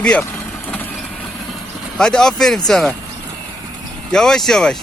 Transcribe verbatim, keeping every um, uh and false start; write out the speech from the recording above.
Yap. Hadi aferin sana. Yavaş yavaş.